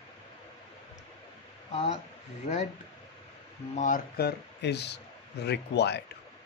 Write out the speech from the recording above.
A red marker is required.